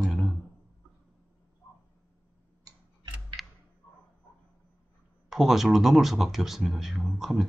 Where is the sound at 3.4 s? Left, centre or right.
Centre.